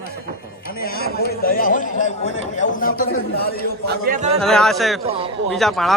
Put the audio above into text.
અને આ કોઈ દયા હોય ને સાહેબ, કોઈને કહેવું ના પડે ને, તાળીઓ પાડો. અને આ છે બીજા પાણા.